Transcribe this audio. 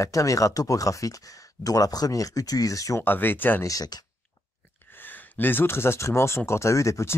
La caméra topographique, dont la première utilisation avait été un échec. Les autres instruments sont quant à eux des petits